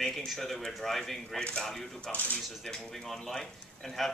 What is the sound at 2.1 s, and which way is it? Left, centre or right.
Speech, left.